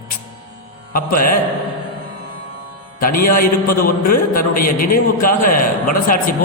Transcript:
அப்ப தனியா இருப்பது ஒன்று, தன்னுடைய நினைவுக்காக மனசாட்சி.